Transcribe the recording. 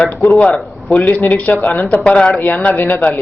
कटकुरवार, police निरीक्षक अनंत पराड यांना देण्यात आले.